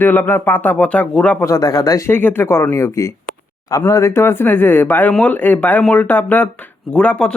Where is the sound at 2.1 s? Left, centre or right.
Left.